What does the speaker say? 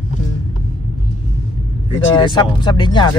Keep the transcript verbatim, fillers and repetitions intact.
Ừ. Giờ sắp sắp đến nhà rồi.